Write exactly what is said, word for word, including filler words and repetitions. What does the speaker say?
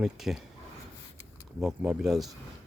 iki lokma biraz.